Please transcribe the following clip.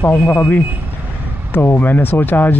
पाऊँगा अभी। तो मैंने सोचा आज।